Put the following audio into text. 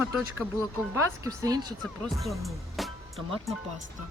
Точка була ковбаски, все інше це просто, ну, томатна паста.